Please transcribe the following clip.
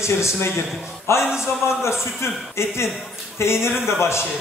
İçerisine girdik. Aynı zamanda sütün, etin, peynirin de başşehri.